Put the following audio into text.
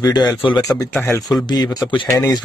Video helpful, मतलब इतना helpful भी मतलब कुछ है नहीं इस।